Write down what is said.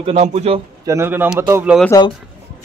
का नाम पूछो, चैनल का नाम बताओ ब्लॉगर साहब।